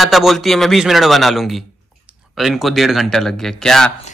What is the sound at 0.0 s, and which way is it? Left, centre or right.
Speech, centre.